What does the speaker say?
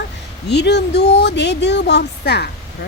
이름도 내듭 없사.